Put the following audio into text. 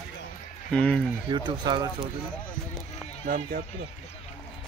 YouTube सागर चौधरी। नाम क्या है पूरा?